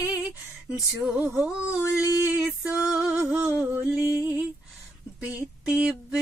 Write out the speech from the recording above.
जो होली सो होली बीती।